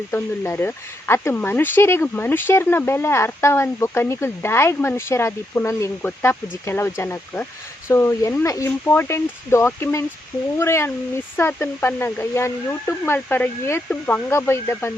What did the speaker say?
ಮಲ್ತೊಂದುಲ್ಲರ್. ಅತ್ ಮನುಷ್ಯರಿಗೆ ಮನುಷ್ಯರ್ನ ಬೆಲೆ ಅರ್ಥ ಆವಂದ್ ಬೊಕ್ಕ ನಿಕುಲು ದಾಯೆಗ್ ಮನುಷ್ಯರಾದ್ ಇಪ್ಪುನಂದ್ ಎಂಕ್ ಗೊತ್ತಾಪುಜಿ ಕೆಲವು ಜನಕ್. ಸೊ ಎನ್ನ ಇಂಪಾರ್ಟೆಂಟ್ಸ್ ಡಾಕ್ಯುಮೆಂಟ್ಸ್ ಪೂರ ಯಾನ್ ಮಿಸ್ ಆತುಂಡು ಪನ್ನಗ ಯಾನ್ ಯೂಟ್ಯೂಬ್ ಮಲ್ಪರ ಏತ್ ಬಂಗ ಬೈದ ಪಂದ್.